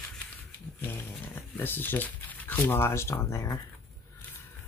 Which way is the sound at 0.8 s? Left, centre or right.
Left.